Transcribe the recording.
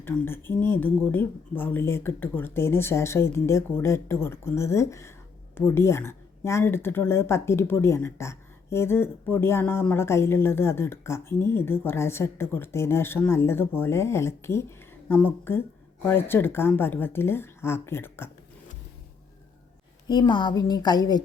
ഇനി ഇതും കൂടി ബൗളിലേക്ക് ഇട്ട് കൊടുത്തതിന് ശേഷം ഇതിന്റെ കൂടെ ഇട്ട് കൊടുക്കുന്നത് പൊടിയാണ്. ഞാൻ എടുത്തിട്ടുള്ളത് പത്തിരിപ്പൊടിയാണ് കേട്ടോ. ഏത് പൊടിയാണോ നമ്മുടെ കയ്യിലുള്ളത് അത് എടുക്കാം. ഇനി ഇത് കുറേശ്ശെ ഇട്ട് കൊടുത്തതിന് ശേഷം നല്ലതുപോലെ ഇളക്കി നമുക്ക് കുഴച്ചെടുക്കാൻ പരുവത്തിൽ ആക്കിയെടുക്കാം. ഈ മാവിനി കൈ.